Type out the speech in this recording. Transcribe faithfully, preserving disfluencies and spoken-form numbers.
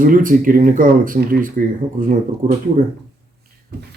Резолюції керівника Олександрійської окружної прокуратури.